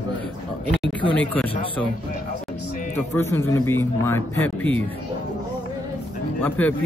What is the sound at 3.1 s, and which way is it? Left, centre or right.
Speech, centre.